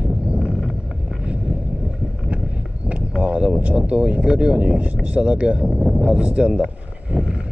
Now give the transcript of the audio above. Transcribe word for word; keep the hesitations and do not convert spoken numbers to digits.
ああ、でもちゃんと行けるように下だけ外してんだ。